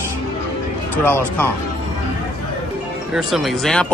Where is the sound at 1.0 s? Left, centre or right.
Centre.